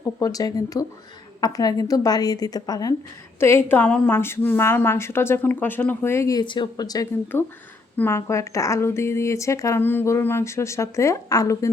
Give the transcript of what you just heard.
ও পর্যায়ে কিন্তু আপনারা কিন্তু বাড়িয়ে দিতে পারেন। তো এই তো আমার মার মাংসটা যখন কষানো হয়ে গিয়েছে, ও পর্যায়ে কিন্তু মা কয়েকটা আলু দিয়ে দিয়েছে, কারণ গরুর মাংসের সাথে আলু কিন্তু।